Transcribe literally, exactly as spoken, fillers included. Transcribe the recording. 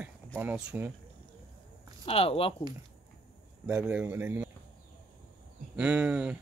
Aboa no ɔso. A wakɔ mu. Dabi dabi n'anim. Mm.